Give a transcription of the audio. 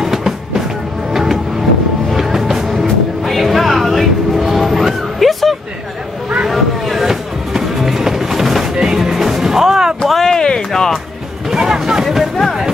Ahí está, ahí. ¿Y eso? ¡Ah, bueno! Es verdad.